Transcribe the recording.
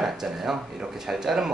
놨잖아요. 이렇게 잘 자른.